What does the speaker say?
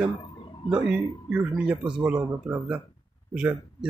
No i już mi nie pozwolono, prawda, że